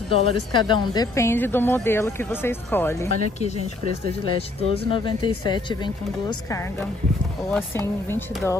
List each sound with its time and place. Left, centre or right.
0.1 s speech: centre
4.6 s speech: centre
7.5 s speech: centre